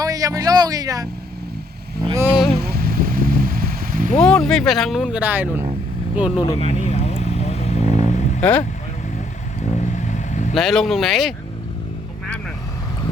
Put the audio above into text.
ยังไม่โล่งอีกนะ เออ นู่นวิ่งไปทางนู้นก็ได้นู่นนู่นนู่นนู่น มานี่เรา ฮะ ไหนลงตรงไหน ตรงน้ำน่ะ